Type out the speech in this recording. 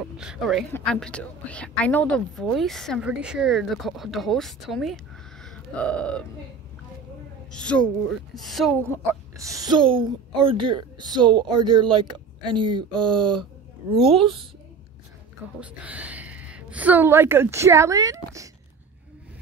Alright, I know the voice. I'm pretty sure the host told me. So are there like any rules? Co-host. So like a challenge?